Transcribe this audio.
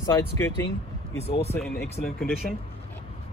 Side skirting is also in excellent condition.